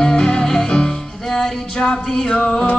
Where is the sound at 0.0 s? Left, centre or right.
Centre.